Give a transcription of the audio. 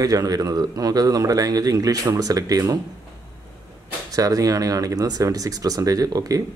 ആണ് വരുന്നത്. നമുക്കത് നമ്മുടെ ലാംഗ്വേജ് ഇംഗ്ലീഷ് നമ്മൾ സെലക്ട് ചെയ്യുന്നു. ചാർജിങ് ആണ് കാണിക്കുന്നത് 76%. ഓക്കെ.